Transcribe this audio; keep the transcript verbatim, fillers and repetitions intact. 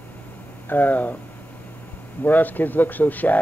Uh, where us kids look so shabby.